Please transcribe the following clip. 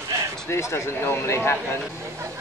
This doesn't normally happen.